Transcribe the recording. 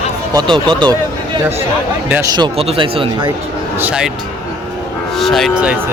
কত কত? 150। কত চাইছে উনি? 60। 60 চাইছে।